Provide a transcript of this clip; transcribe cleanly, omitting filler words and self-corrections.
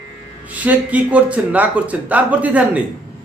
সে কি করছেন না করছেন তার প্রতি ধ্যান নেই।